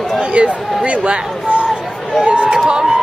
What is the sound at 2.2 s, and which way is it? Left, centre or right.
Speech, right.